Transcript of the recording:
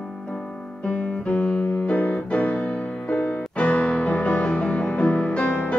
(no speech)